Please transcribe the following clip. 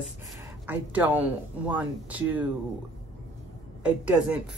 I don't want to, it doesn't